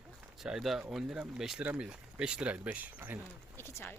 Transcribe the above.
Çayda 10 lira mı 5 lira mıydı? 5 liraydı, 5. Aynen. İki çay.